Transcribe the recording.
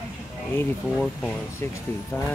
84.65.